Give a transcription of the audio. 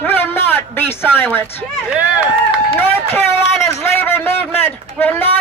Will not be silent. North Carolina's labor movement will not